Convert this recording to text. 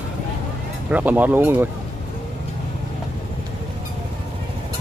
Rất là mệt luôn mọi người.